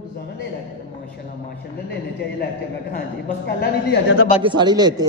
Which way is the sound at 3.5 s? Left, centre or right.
Left.